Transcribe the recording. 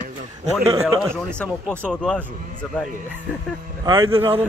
Oni ne lažu, oni samo posao odlažu za dalje. Ajde, nadam.